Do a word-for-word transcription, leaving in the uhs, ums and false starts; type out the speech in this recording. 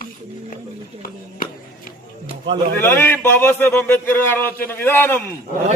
వర్ధిల్లాలి బాబాసాహెబ్ అంబేద్కర్ గారి ఆలోచన విధానం.